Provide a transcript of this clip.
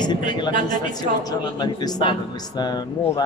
Sembra che l'amministrazione già l'ha manifestata questa nuova